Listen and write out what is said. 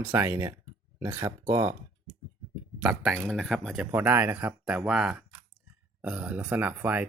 ใส่เนี่ยนะครับ ก็ ตัดแต่งมันนะครับ อาจจะพอได้นะครับ แต่ว่า ลักษณะไฟ